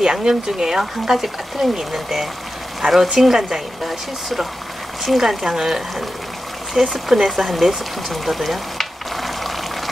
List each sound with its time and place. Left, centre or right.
0.0 s speech: centre
2.8 s speech: right
3.2 s speech: centre